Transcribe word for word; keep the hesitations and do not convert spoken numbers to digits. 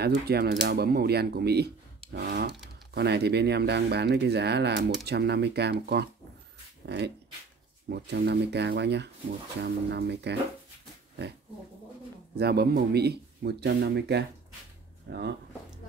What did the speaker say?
Giúp cho em là dao bấm màu đen của Mỹ. Đó. Con này thì bên em đang bán với cái giá là một trăm năm mươi k một con. Đấy. một trăm năm mươi k các bác nhá, một trăm năm mươi k. Đây. Dao bấm màu Mỹ một trăm năm mươi k. Đó.